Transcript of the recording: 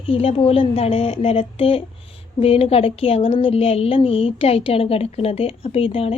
ഇല പോലും എന്താണ് നിലത്ത് വീണ് കിടക്കുക അങ്ങനൊന്നുമില്ല, എല്ലാം നീറ്റായിട്ടാണ് കിടക്കുന്നത്. അപ്പോൾ ഇതാണ്.